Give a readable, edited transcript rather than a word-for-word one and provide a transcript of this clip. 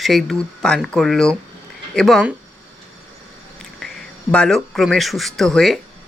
সেই দুধ পান করল এবং বালক ক্রমে সুস্থ হয়ে।